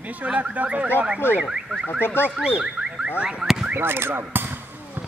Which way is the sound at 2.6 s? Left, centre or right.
Centre.